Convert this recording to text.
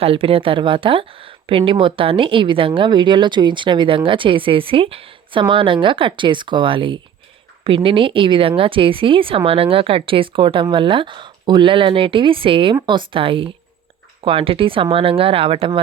కలిపిన తర్వాత పిండి మొత్తాన్ని ఈ విధంగా వీడియోలో చూపించిన విధంగా చేసేసి సమానంగా కట్ చేసుకోవాలి. పిండిని ఈ విధంగా చేసి సమానంగా కట్ చేసుకోవటం వల్ల ఉల్లలు అనేటివి సేమ్ వస్తాయి. క్వాంటిటీ సమానంగా రావటం వల్ల.